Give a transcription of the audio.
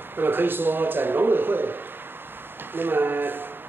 那么可以说，在农委会，那么。